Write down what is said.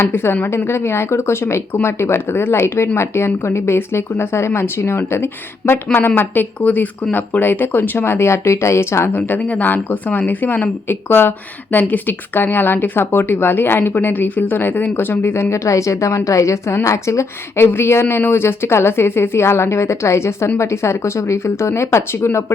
అనిపిస్తుంది అనమాట. ఎందుకంటే వినాయకుడు కొంచెం ఎక్కువ మట్టి పడుతుంది కదా, లైట్ వెయిట్ మట్టి అనుకోండి బేస్ లేకున్నా సరే మంచిగానే ఉంటుంది. బట్ మనం మట్టి ఎక్కువ తీసుకున్నప్పుడు అయితే కొంచెం అది అటు ఇటు అయ్యే ఛాన్స్ ఉంటుంది. ఇంకా దానికోసం అనేసి మనం ఎక్కువ దానికి స్టిక్స్ కానీ అలాంటి సపోర్ట్ ఇవ్వాలి. అండ్ ఇప్పుడు నేను రీఫిల్తో అయితే దీన్ని కొంచెం డిజైన్గా ట్రై చేద్దామని ట్రై చేస్తున్నాను. యాక్చువల్గా ఎవ్రీ ఇయర్ నేను జస్ట్ కలర్స్ వేసేసి అలాంటివి అయితే ట్రై చేస్తాను. బట్ ఈసారి కొంచెం రీఫిల్తోనే పచ్చిగా ఉన్నప్పుడు.